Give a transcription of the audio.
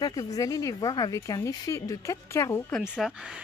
J'espère que vous allez les voir avec un effet de 4 carreaux comme ça.